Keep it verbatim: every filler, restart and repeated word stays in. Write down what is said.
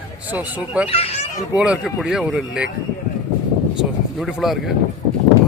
So super போல் இருக்கக்கூடிய ஒரு lakh. So பியூட்டிஃபுல்லாக இருக்குது.